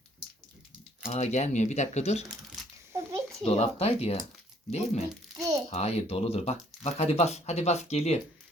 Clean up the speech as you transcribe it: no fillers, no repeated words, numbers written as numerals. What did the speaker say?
Aa, gelmiyor. Bir dakika dur. Bu bitiyor. Dolaptaydı ya. Değil mi? Bitti. Hayır, doludur. Bak. Bak, hadi bas. Hadi bas, geliyor.